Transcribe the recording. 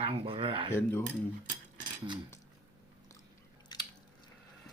งบ่หลาย เห็นอยู่